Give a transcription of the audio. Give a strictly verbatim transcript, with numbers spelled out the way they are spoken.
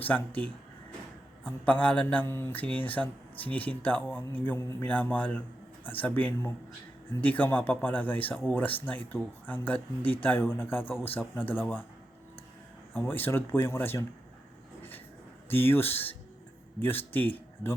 Sancti. Ang pangalan ng sinisan, sinisinta o ang inyong minamahal, at sabihin mo, hindi ka mapapalagay sa oras na ito hanggat hindi tayo nagkakausap na dalawa. Amo, isunod po yung orasyon. Deus, Dios ti,